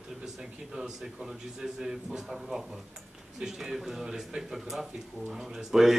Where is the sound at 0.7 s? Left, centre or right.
Centre.